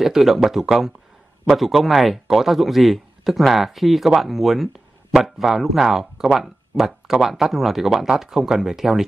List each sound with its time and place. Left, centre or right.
0.0 s a man's voice: centre